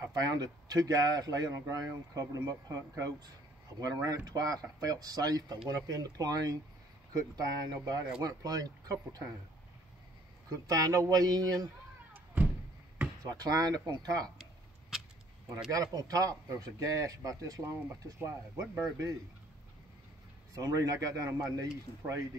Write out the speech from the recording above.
I found the two guys laying on the ground, covered them up hunting coats. I went around it twice. I felt safe. I went up in the plane, couldn't find nobody. I went up plane a couple times. Couldn't find no way in. So I climbed up on top. When I got up on top, there was a gash about this long, about this wide. It wasn't very big. For some reason, I got down on my knees and prayed to